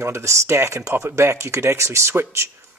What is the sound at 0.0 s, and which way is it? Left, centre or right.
Speech, right.